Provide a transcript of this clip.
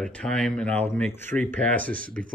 A time, and I'll make 3 passes before.